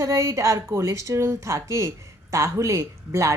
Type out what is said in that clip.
আর cholesterol থাকে তাহলে blood.